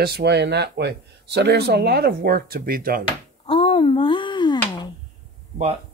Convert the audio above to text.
This way and that way. So there's a lot of work to be done. Oh my. But